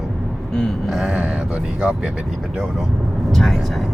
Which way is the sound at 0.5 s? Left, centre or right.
Centre.